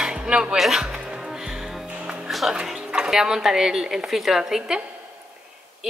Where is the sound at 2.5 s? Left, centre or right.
Centre.